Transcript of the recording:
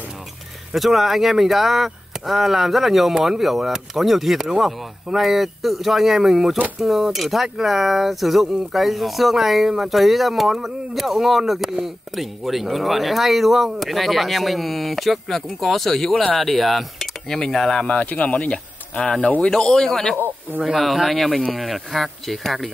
Nói chung là anh em mình đã làm rất là nhiều món kiểu là có nhiều thịt đúng không? Đúng rồi. Hôm nay tự cho anh em mình một chút thử thách là sử dụng cái xương này mà thấy ra món vẫn nhậu ngon được thì đỉnh của đỉnh luôn các bạn nhé. Hay đúng không? Cái này thì anh em mình trước là cũng có sở hữu là để anh em mình là làm trước là món gì nhỉ? À, nấu với đỗ nhé các bạn nhé. Nhưng mà hôm nay anh em mình khác chế khác đi.